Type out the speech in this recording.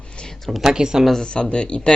Są takie same zasady i te.